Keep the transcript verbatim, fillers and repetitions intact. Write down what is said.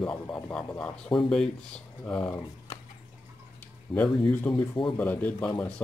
Blah, blah, blah, blah, blah. Swim baits. Um, never used them before, but I did buy my